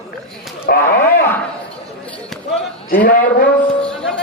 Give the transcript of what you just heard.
ఆహా! GR.